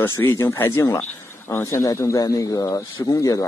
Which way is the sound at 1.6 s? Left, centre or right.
Left.